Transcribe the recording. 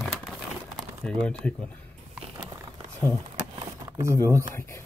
Here, go ahead and take one. So, this is what they look like.